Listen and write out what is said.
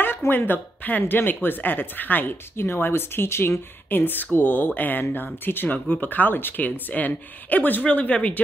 Back when the pandemic was at its height, you know, I was teaching in school and teaching a group of college kids, and it was really very